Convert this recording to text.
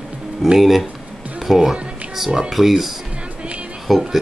Meaning porn. So I please hope that